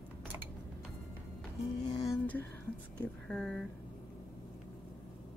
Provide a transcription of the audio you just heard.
And let's give her